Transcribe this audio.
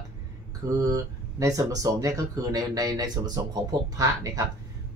คือในส่วนผสมเนี่ยก็คือในส่วนผสมของพวกพระนะครับ